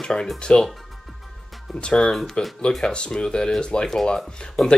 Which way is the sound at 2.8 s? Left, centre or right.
Centre.